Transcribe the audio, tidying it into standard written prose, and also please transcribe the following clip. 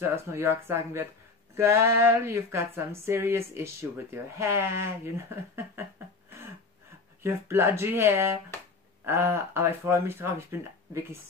Aus New York sagen wird: "Girl, you've got some serious issue with your hair, you know. You have blotchy hair." Aber ich freue mich drauf. Ich bin wirklich